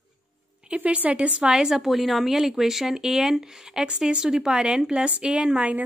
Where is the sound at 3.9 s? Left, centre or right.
Right.